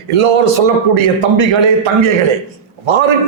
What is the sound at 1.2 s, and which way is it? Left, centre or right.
Speech, right.